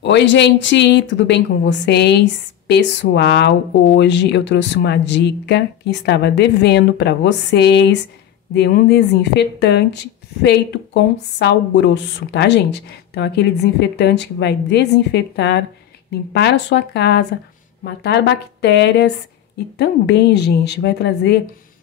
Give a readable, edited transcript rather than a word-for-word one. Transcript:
Oi, gente, tudo bem com vocês? Pessoal, hoje eu trouxe uma dica que estava devendo para vocês de um desinfetante feito com sal grosso, tá, gente? Então, aquele desinfetante que vai desinfetar, limpar a sua casa, matar bactérias e também, gente, vai trazer